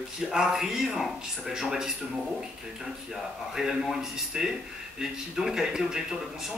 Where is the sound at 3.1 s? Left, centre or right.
Centre.